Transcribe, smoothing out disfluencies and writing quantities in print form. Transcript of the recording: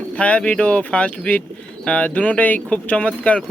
থায়া bit ও first bit দুটোটাই খুব চমৎকার।